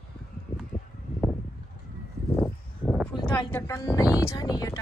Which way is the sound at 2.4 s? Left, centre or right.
Centre.